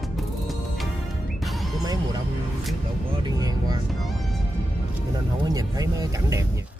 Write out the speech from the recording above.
Chứ mấy mùa đông trước đâu có đi ngang qua, cho nên không có nhìn thấy mấy cái cảnh đẹp vậy.